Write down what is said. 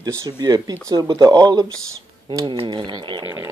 This would be a pizza with the olives.